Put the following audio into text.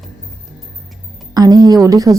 आणि ही ओली खजूर.